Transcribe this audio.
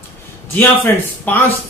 जी हाँ फ्रेंड्स, 5